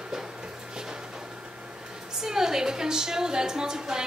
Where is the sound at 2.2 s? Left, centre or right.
Centre.